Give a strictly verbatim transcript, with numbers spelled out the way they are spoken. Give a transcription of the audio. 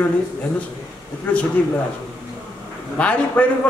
हेर्नुहोस्, यत्रो क्षति गरेको छ। बाढी पहिरोको।